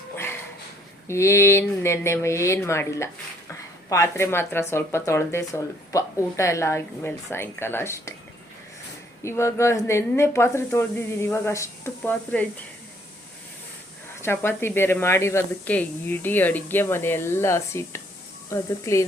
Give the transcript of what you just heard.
ಏನು ನೆನ್ನೆ ಏನು ಮಾಡಿಲ್ಲ. ಪಾತ್ರೆ ಮಾತ್ರ ಸ್ವಲ್ಪ ತೊಳೆದೆ, ಸ್ವಲ್ಪ ಊಟ ಎಲ್ಲ ಆದ್ಮೇಲೆ ಸಾಯಂಕಾಲ ಅಷ್ಟೆ. ಇವಾಗ ನಿನ್ನೆ ಪಾತ್ರೆ ತೊಳೆದಿದ್ದೀನಿ, ಇವಾಗ ಅಷ್ಟು ಪಾತ್ರೆ ಐತೆ. ಚಪಾತಿ ಬೇರೆ ಮಾಡಿರೋದಕ್ಕೆ ಇಡೀ ಅಡುಗೆ ಮನೆ ಎಲ್ಲ ಹಸಿಟ್ಟು, ಅದು ಕ್ಲೀನ್.